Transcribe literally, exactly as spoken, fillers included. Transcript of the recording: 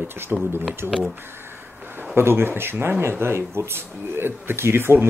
Что вы думаете о подобных начинаниях, да, и вот такие реформы?